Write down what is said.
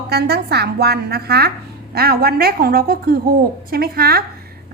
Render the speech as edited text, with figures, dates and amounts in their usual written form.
กันทั้ง 3 วันนะคะวันแรกของเราก็คือ 6 ใช่ไหมคะ